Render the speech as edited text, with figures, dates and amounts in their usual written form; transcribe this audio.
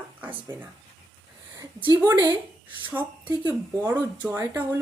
আসবে না। জীবনে সব থেকে বড় জয়টা হলো।